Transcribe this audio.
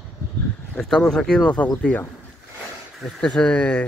Estamos aquí en la Zagutía. Este es